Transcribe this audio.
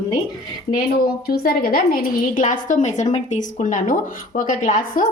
నేను చూసారు కదా, నేను ఈ గ్లాస్తో మెజర్మెంట్ తీసుకున్నాను. ఒక గ్లాసు.